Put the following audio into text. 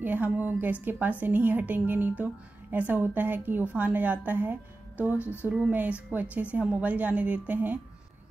ये हम गैस के पास से नहीं हटेंगे, नहीं तो ऐसा होता है कि उफान आ जाता है। तो शुरू में इसको अच्छे से हम उबल जाने देते हैं।